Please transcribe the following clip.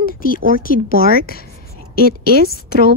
The orchid bark, it is throwing